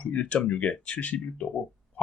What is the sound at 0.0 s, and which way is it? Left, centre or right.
Speech, left.